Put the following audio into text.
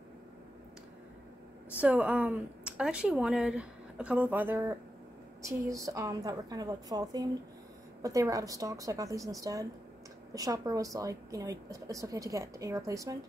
So, I actually wanted a couple of other tees that were kind of like fall themed, but they were out of stock, so I got these instead. The shopper was like, you know, it's okay to get a replacement.